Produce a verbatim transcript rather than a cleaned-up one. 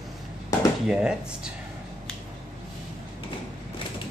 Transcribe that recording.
Und jetzt